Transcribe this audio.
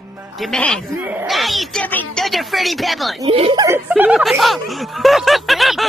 The man. Ah, you stupid! Those are Fruity Pebbles! Fruity.